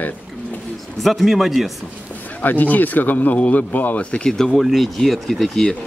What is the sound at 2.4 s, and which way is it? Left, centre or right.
Speech, left.